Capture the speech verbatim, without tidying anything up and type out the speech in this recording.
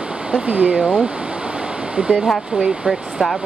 The view. We did have to wait for it to stop.